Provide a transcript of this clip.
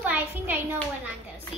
But I think I know what I'm gonna say.